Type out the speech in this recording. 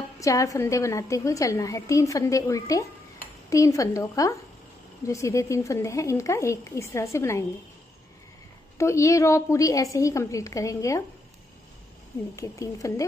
4 फंदे बनाते हुए चलना है। 3 फंदे उल्टे, 3 फंदों का जो सीधे 3 फंदे हैं इनका एक इस तरह से बनाएंगे। तो ये रो पूरी ऐसे ही कंप्लीट करेंगे आप। देखिए 3 फंदे।